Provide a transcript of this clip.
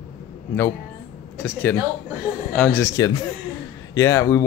Nope. Yeah. Just kidding. Nope. I'm just kidding. Yeah, we.